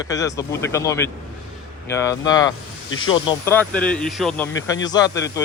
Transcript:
Хозяйство будет экономить на еще одном тракторе, еще одном механизаторе. То